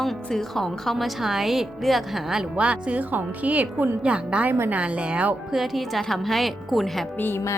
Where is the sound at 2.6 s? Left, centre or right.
Right.